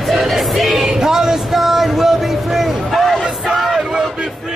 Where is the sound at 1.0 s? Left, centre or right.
Centre.